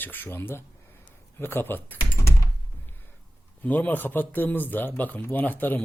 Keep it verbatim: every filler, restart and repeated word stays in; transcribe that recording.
Açık şu anda. Ve kapattık. Normal kapattığımızda bakın bu anahtarımız.